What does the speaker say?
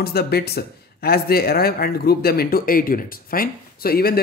The bits as they arrive and group them into 8 units. Fine. So even there